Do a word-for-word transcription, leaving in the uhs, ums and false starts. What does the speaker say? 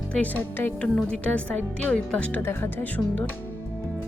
তো এই সাইডটা একটু নদীটার সাইড দিয়ে ওই পাশটা দেখা যায় সুন্দর।